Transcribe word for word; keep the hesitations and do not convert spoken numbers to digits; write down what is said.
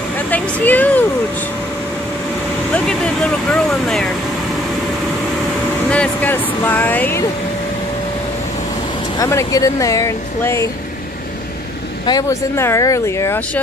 That thing's huge. Look at the little girl in there. And then it's got a slide. I'm gonna get in there and play. I was in there earlier. I'll show